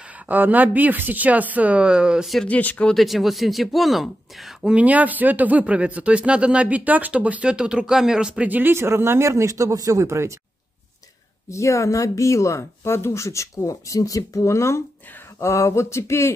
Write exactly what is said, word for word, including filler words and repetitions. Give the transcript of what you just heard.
Набив сейчас сердечко вот этим вот синтепоном, у меня все это выправится. То есть надо набить так, чтобы все это вот руками распределить равномерно и чтобы все выправить. Я набила подушечку синтепоном. Вот теперь